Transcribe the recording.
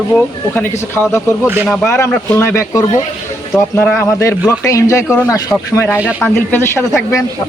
ওখানে কিছু খাওয়া দাওয়া করবো, দেন আবার আমরা খুলনায় ব্যাক করব। তো আপনারা আমাদের ব্লগটা এনজয় করুন আর সবসময় রাইডার তানজিল পেজের সাথে থাকবেন।